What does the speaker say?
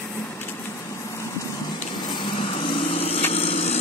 (no speech)